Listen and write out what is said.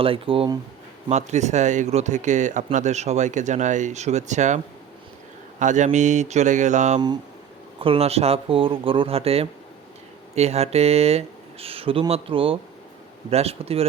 আলাইকুম। মাতৃছায়া এগ্রো থেকে আপনাদের সবাইকে জানাই শুভেচ্ছা। আজ আমি চলে গেলাম খুলনা শাহপুর গরুর হাটে। এই হাটে শুধুমাত্র বৃহস্পতিবারের।